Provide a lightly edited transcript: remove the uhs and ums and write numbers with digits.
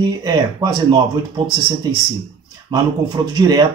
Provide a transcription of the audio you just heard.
Quase 9, 8,65. Mas no confronto direto,